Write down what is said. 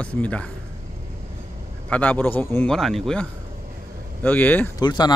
왔습니다. 바다 보러 온 건 아니고요. 여기 돌산.